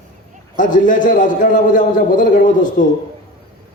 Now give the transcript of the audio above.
हा जिल्ह्याच्या राजकारणामध्ये आमच्या बदल घडवत असतो.